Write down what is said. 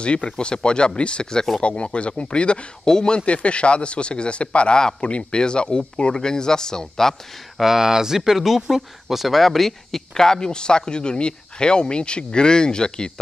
Zíper que você pode abrir se você quiser colocar alguma coisa comprida ou manter fechada se você quiser separar por limpeza ou por organização, tá? Zíper duplo, você vai abrir e cabe um saco de dormir realmente grande aqui, tá?